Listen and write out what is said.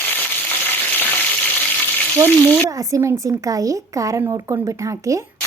ಒಂದು 3 ಹಸಿಮೆಣಸಿನ್ಕಾಯಿ ಖಾರ ನೋಡ್ಕೊಂಡ್ಬಿಟ್ಟು ಹಾಕಿ.